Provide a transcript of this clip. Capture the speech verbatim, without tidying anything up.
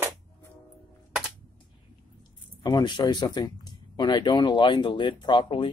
I want to show you something. When I don't align the lid properly,